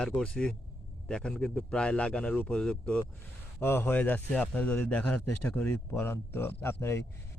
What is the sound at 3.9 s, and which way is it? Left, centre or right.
A man's voice, left.